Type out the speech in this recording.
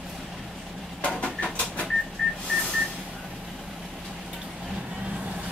(no speech)